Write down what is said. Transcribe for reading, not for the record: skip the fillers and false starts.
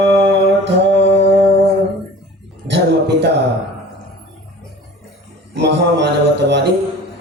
ಧರ್ಮಪಿತ, ಮಹಾಮಾನವತವಾದಿ.